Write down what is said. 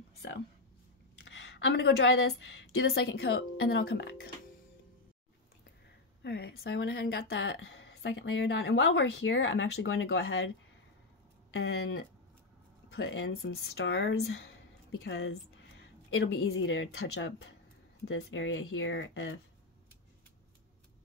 So I'm gonna go dry this, do the second coat, and then I'll come back. All right, so I went ahead and got that second layer done. And while we're here, I'm actually going to go ahead and put in some stars because it'll be easy to touch up this area here if